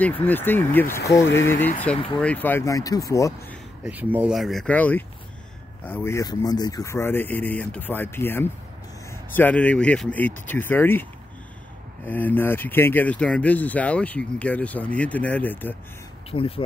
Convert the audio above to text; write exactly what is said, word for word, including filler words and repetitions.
From this thing, you can give us a call at eight eight eight, seven four eight, five nine two four. It's from Mo, Larry, or Curly. Uh, we're here from Monday through Friday, eight A M to five P M Saturday, we're here from eight to two thirty. And uh, if you can't get us during business hours, you can get us on the internet at the twenty-four.